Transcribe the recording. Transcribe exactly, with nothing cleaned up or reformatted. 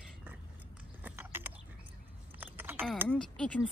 And you can